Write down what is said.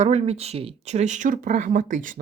Король мечей. Чересчур прагматично.